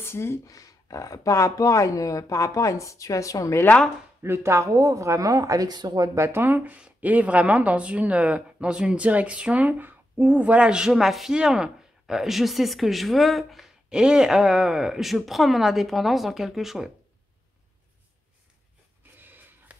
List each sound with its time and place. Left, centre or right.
0.0 s speech: left
0.9 s speech: left
4.2 s speech: right
6.3 s speech: right
10.7 s a man's voice: centre
13.8 s speech: centre
19.1 s a sound: right